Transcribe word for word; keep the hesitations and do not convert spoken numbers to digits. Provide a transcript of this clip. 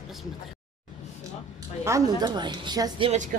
Посмотрим. А ну давай, сейчас девочка.